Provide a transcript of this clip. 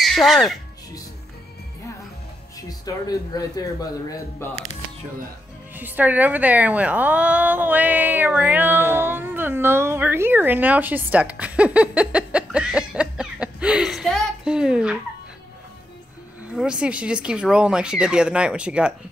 Sharp. She started right there by the red box. Show that. She started over there and went all the way around and over here, and now she's stuck. Are you stuck? I want to see if she just keeps rolling like she did the other night when she got